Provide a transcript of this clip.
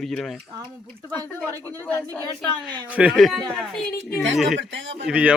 குடிக்கிறவன். ஆமா, புட்டு பாயசம் வரைக்கும் சொல்லி தண்ணி கேட்டாங்க. இது.